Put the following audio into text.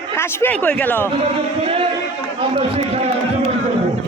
কাশপিয়াই কই গেল? আমরা সেই খেলায় অংশগ্রহণ করব।